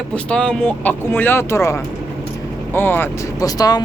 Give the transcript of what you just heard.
Поставимо акумулятора. От, поставимо.